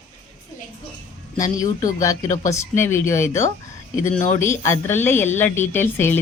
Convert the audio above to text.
ನಾನು ಯೂಟ್ಯೂಬ್ಗೆ ಹಾಕಿರೋ ಫಸ್ಟ್ನೇ ವಿಡಿಯೋ ಇದು. ಇದನ್ನ ನೋಡಿ, ಅದರಲ್ಲೇ ಎಲ್ಲ ಡೀಟೇಲ್ಸ್ ಹೇಳಿ.